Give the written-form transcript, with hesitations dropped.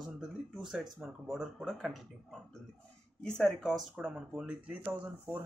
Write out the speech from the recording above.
ఉంటుంది. Two sides మనకు border కూడా కంటిన్యూగా ఉంటుంది. ఈ శారీ కాస్ట్ కూడా మనకు ఓన్లీ 3400.